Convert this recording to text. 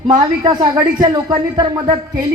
महाविकास आघाडीच्या लोकांनी तर मदत केली.